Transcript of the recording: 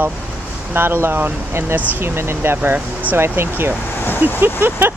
Not alone in this human endeavor. So I thank you.